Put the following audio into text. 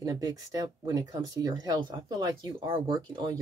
A big step when it comes to your health. I feel like you are working on